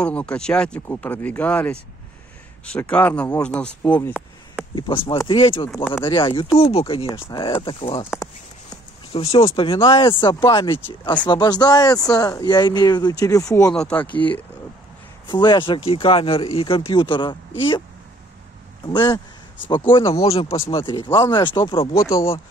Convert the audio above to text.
К Качатнику продвигались. Шикарно можно вспомнить и посмотреть. Вот благодаря Ютубу, конечно, это класс. Что все вспоминается, память освобождается, я имею в виду телефона, так и флешек, и камер, и компьютера. И мы спокойно можем посмотреть. Главное, чтобы работало.